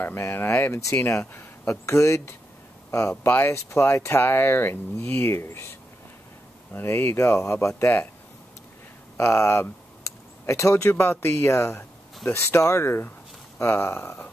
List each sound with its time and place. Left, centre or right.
0.0 s speech: left
1.7 s speech: left
6.7 s speech: left
9.1 s speech: left